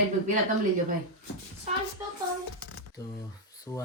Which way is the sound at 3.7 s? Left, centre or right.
Centre.